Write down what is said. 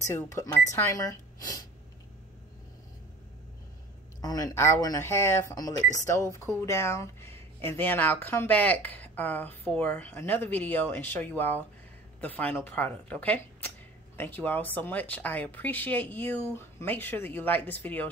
To put my timer on an hour and a half. I'm gonna let the stove cool down, and then I'll come back for another video and show you all the final product, okay? Thank you all so much. I appreciate you. Make sure that you like this video,